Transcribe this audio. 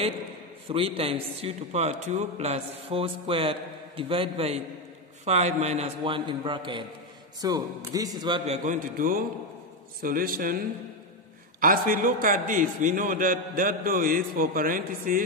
3 times 2 to power 2 plus 4 squared divided by 5 minus 1 in bracket. So this is what we are going to do. Solution. As we look at this, we know that that door is for parentheses.